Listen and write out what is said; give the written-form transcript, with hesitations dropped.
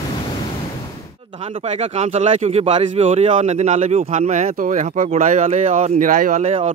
धान रोपाई का काम चल रहा है क्योंकि बारिश भी हो रही है और नदी नाले भी उफान में है। तो यहाँ पर गुड़ाई वाले और निराई वाले और